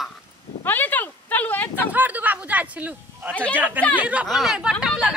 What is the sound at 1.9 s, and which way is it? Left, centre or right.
A man's voice, right.